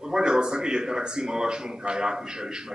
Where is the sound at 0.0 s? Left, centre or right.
Centre.